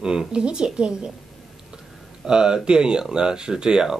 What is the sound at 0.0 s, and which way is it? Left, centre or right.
Speech, centre.